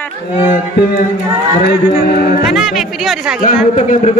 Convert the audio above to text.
Tim yang meraih juara. Karena make video di sana. Nah, untuk yang berikutnya.